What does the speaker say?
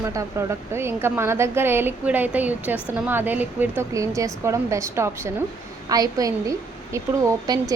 ఆ ప్రోడక్ట్. ఇంకా మన దగ్గర ఏ లిక్విడ్ అయితే యూజ్ చేస్తున్నామో అదే లిక్విడ్తో క్లీన్ చేసుకోవడం బెస్ట్ ఆప్షన్. అయిపోయింది. ఇప్పుడు ఓపెన్.